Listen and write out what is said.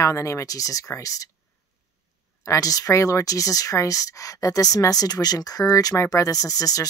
In the name of Jesus Christ. And I just pray, Lord Jesus Christ, that this message would encourage my brothers and sisters.